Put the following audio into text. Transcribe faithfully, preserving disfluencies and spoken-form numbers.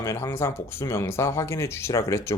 항상 복수명사 확인해 주시라 그랬죠.